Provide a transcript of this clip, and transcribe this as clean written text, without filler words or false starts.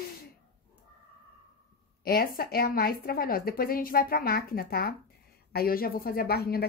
Essa é a mais trabalhosa. Depois a gente vai pra máquina, tá? Aí eu já vou fazer a barrinha.